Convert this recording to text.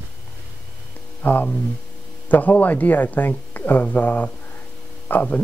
The whole idea, I think, of an